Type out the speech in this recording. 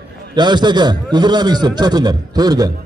Jamshid aka, 20 ming so'm chopinglar to'rga.